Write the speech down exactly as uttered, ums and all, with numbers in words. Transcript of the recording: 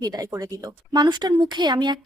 বিদায় করে দিল। মানুষটার মুখে আমি এক।